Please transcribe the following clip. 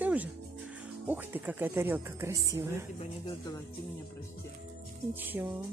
Ты уже? Ух ты, какая тарелка красивая. Я тебя не дождалась, ты меня прости. Ничего.